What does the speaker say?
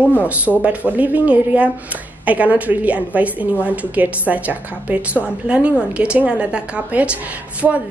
Room or so, but for living area I cannot really advise anyone to get such a carpet. So I'm planning on getting another carpet for